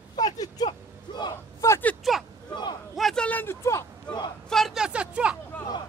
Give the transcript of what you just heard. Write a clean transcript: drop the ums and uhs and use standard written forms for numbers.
Fatshi tchwa! Fatshi tchwa! Wazalendo tchwa! FARDC tchwa!